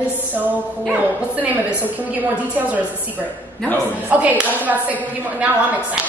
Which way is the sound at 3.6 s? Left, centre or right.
Centre.